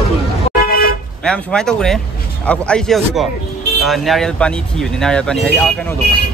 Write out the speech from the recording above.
ꯃꯌꯥꯝ ꯁꯨꯃꯥꯏꯅ ꯇꯧꯕꯅꯦ। ꯑꯩꯁꯦ ꯍꯧꯖꯤꯛꯀꯣ नारियल पानी थीबꯅꯦ। नारियल पानी ꯍꯥꯏꯗꯤ ꯀꯩꯅꯣꯗꯣ।